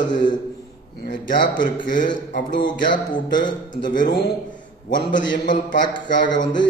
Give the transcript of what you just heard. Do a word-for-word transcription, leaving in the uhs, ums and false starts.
அது கேப் இருக்குது. அவ்வளோ கேப் விட்டு இந்த வெறும் ஒன்பது எம்எல் பேக்குக்காக வந்து.